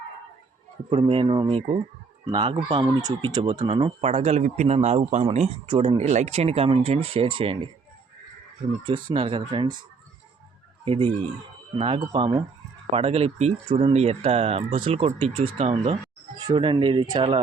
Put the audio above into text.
ఇప్పుడు నేను మీకు నాగుపాముని చూపించబోతున్నాను. పడగలు విప్పిన నాగుపాముని చూడండి. లైక్ చేయండి, కామెంట్ చేయండి, షేర్ చేయండి. ఇప్పుడు మీరు చూస్తున్నారు కదా ఫ్రెండ్స్, ఇది నాగుపాము పడగలిప్పి చూడండి ఎట్టా బుసలు కొట్టి చూస్తూ ఉందో చూడండి. ఇది చాలా.